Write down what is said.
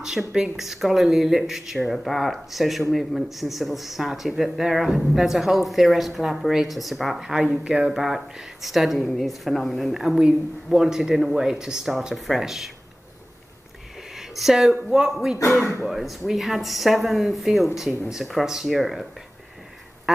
A big scholarly literature about social movements and civil society that there's a whole theoretical apparatus about how you go about studying these phenomena, and we wanted, in a way, to start afresh. So what we did was we had 7 field teams across Europe.